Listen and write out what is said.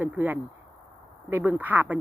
เพื่อนๆ ได้เบิ่งภาพบรร